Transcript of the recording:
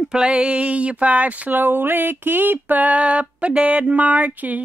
Play your fife slowly, keep up a dead march as